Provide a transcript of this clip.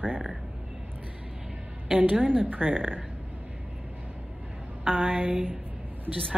Prayer. And during the prayer, I just had